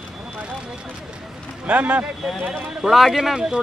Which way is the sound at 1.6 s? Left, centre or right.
Right.